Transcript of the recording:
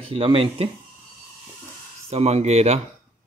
Tranquilamente. Esta manguera.